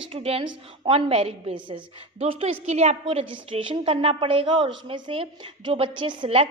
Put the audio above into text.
Students on merit basis. दोस्तों, इसके लिए आपको रजिस्ट्रेशन करना पड़ेगा और उसमें से जो बच्चे सिलेक्ट